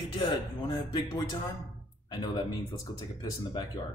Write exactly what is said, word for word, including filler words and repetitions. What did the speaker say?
Hey, Dad, you wanna have big boy time? I know that means let's go take a piss in the backyard.